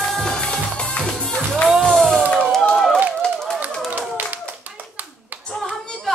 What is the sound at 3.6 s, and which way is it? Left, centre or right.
Clapping, right.